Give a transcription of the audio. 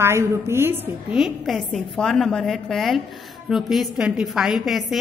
5 rupees 15 पैसे। 4 number है 12 rupees 25 पैसे।